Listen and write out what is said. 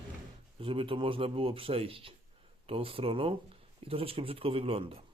Żeby to można było przejść tą stroną i troszeczkę brzydko wygląda.